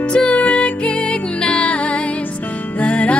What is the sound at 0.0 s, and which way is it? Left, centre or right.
Music, left.